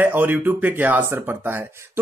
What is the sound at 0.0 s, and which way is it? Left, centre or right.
Speech, right.